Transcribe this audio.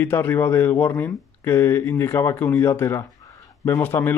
Arriba del warning que indicaba qué unidad era. Vemos también.